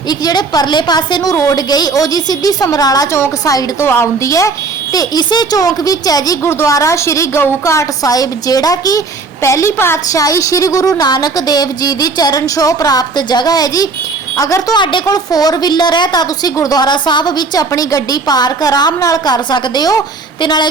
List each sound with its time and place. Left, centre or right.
0.1 s a woman's voice: left
3.8 s a woman's voice: left
6.4 s a woman's voice: left
10.1 s a woman's voice: left
16.6 s a woman's voice: left
17.7 s a woman's voice: left